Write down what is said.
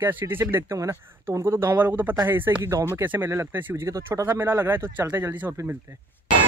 क्या सिटी से भी देखते होंगे ना, तो उनको तो गाँव वालों को तो पता है ऐसे ही कि गाँव में कैसे मेले लगते हैं शिव जी के। तो छोटा सा मेला लग रहा है, तो चलते हैं जल्दी से और फिर मिलते हैं।